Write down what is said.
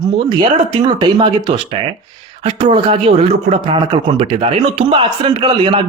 ಒಂದು 2 ತಿಂಗಳು ಟೈಮ್ ಆಗಿತ್ತು ಅಷ್ಟೇ. ಅಷ್ಟರೊಳಗಾಗಿ ಅವರೆಲ್ಲರೂ ಕೂಡ ಪ್ರಾಣ ಕಳ್ಕೊಂಡ್ಬಿಟ್ಟಿದ್ದಾರೆ. ಇನ್ನು ತುಂಬಾ ಆಕ್ಸಿಡೆಂಟ್ಗಳಲ್ಲಿ.